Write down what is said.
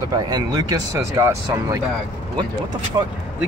The bag. And Lucas has got some like bag. What the fuck?